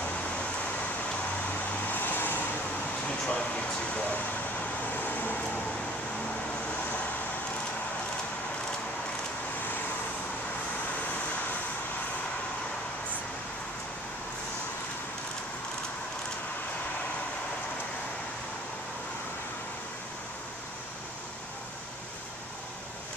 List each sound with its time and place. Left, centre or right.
1.7 s vehicle: left
3.3 s speech: left
4.6 s vehicle: left